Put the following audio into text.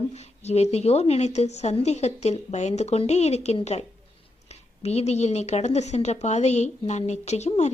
எதையோ நினைத்து சந்தேகத்தில் பயந்து கொண்டே இருக்கின்றாய். வீதியில் நீ கடந்து சென்ற பாதையை நான் நிச்சயம்.